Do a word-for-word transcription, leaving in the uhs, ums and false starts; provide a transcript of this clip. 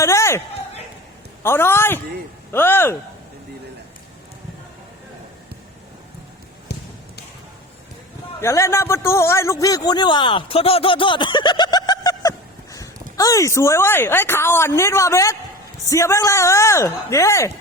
ดิ เอาหน่อย เออ ดีเลยแหละ อย่าเล่นหน้าประตูเอ้ยลูกพี่กูนี่หว่าโทษโทษโทษโทษ เอ้ยสวยเว้ยเอ้ยขาอ่อนนิดว่ะเบสเสียแม่งเลยเออดี